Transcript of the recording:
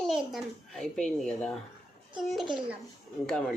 అయిపోయింది కదా. కిందకి వెళ్దాం. ఇంకా మళ్ళీ.